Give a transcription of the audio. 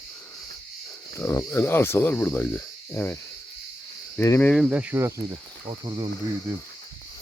Tamam. Yani arsalar buradaydı. Evet. Benim evim de şurasıydı. Oturduğum, büyüdüğüm.